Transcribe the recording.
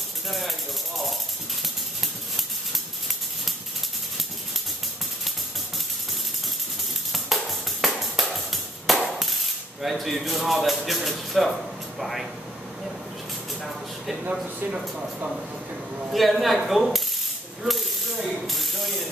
But then I go, oh. Right, so you're doing all that different stuff by, you know, just without the stick. I've never seen a thumb hook in a roll. Yeah, isn't that cool? It's really, very resilient.